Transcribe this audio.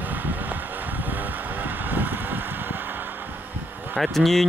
At the new